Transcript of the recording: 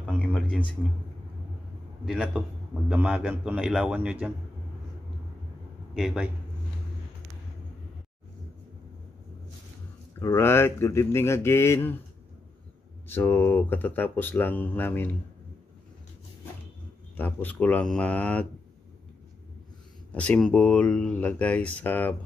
Pang emergency nyo. Hindi na to. Magdamagan to na ilawan nyo dyan. Okay, bye. Alright, good evening again. So, katatapos lang namin. Tapos ko lang mag assemble, lagay sa